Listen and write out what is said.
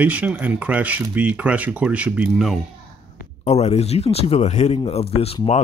And crash recorder should be no. All right, as you can see for the heading of this module,